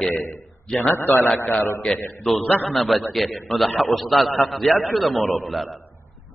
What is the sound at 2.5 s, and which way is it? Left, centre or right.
Speech, left.